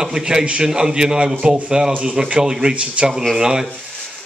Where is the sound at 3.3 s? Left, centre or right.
Centre.